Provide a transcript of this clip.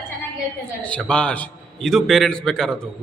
ಚೆನ್ನಾಗಿ ಹೇಳ್ತಿದ್ದಾಳೆ. ಶಬಾಷ್, ಇದು ಪೇರೆಂಟ್ಸ್ ಬೇಕಾರದು.